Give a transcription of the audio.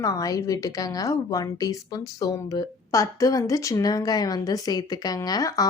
Oil விட்டுக்கங்க. 1 teaspoon சோம்பு, 10 வந்து சின்ன வெங்காயம் வந்து சேர்த்துக்கங்க.